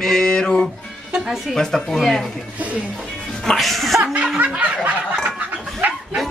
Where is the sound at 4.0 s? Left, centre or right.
Right.